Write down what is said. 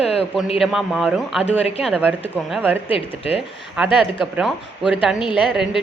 பொன்னிறமாக மாறும். அது வரைக்கும் அதை வறுத்துக்கோங்க. வறுத்து எடுத்துட்டு அதை அதுக்கப்புறம் ஒரு தண்ணியில் 2